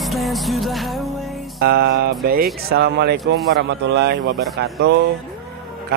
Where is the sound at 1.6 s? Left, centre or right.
Right.